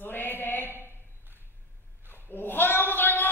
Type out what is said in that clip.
それでおはようございます。